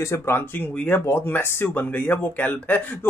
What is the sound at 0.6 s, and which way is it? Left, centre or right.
Speech, left.